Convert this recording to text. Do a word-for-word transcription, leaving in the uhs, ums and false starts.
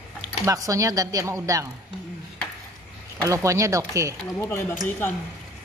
Baksonya ganti sama udang. Hmm. Kalau kuahnya udah oke. Kalau mau pakai bakso ikan.